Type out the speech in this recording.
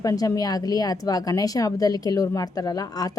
ಪಂಚಮಿ ಆಗಲಿ ಅಥವಾ ಗಣೇಶ ಹಬ್ಬದಲ್ಲಿ ಕೆಲವ್ರು ಮಾಡ್ತಾರಲ್ಲ, ಆ.